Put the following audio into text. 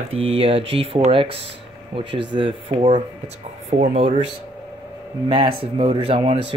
The G4X, which is the four motors, massive motors. I want to